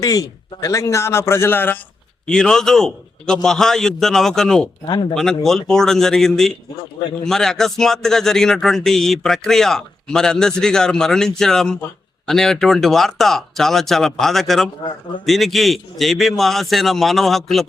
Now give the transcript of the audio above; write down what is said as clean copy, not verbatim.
తెలంగాణ ప్రజలారా, ఈరోజు ఒక మహాయుద్ధ నౌకను మనం కోల్పోవడం జరిగింది. మరి అకస్మాత్తుగా జరిగినటువంటి ఈ ప్రక్రియ, మరి అందెశ్రీ గారు మరణించడం అనేటువంటి వార్త చాలా చాలా బాధాకరం. దీనికి జైభీం మహాసేన మానవ హక్కుల